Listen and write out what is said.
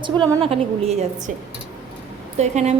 বলে আমার না খালি গুলিয়ে যাচ্ছে। তো এখানে আমি।